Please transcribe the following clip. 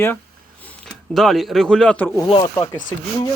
Далі регулятор угла атаки сидіння.